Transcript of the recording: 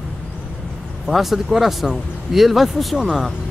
Faça de coração. E ele vai funcionar.